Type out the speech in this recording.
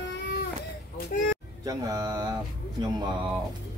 អញ្ចឹងខ្ញុំ។